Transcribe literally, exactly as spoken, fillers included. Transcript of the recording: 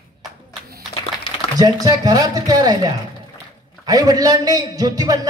ज्यांच्या घरात त्या राहिल्या, आई वडिलांनी ज्योतिबांना.